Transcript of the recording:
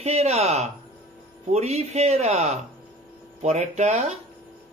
ফেরা, পরিফেরা। পরেরটা।